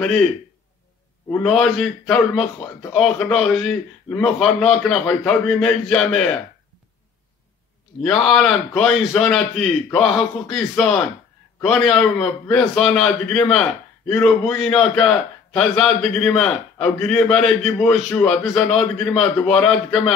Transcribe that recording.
Mirî û niha jî tew li min axir naxir jî li min xwe nakine xwe tew dibê ney li cemê ye. Ya alem ka însanetî, ka hiqûqî san, kanî ew 5 sal digirîme, îro bû îna ke teze digirîme, ew giriyê berekî boş û ez dîsa nadigirîme dubare dikime.